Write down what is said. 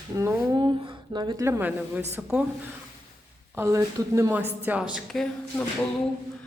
Ну, навіть для мене високо. Але тут нема стяжки на полу.